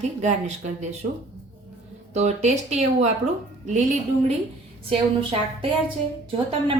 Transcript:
Garnish કરી દઈશું. તો ટેસ્ટી એવું આપણું લીલી ડુંગળી સેવનું શાક તૈયાર છે. જો તમને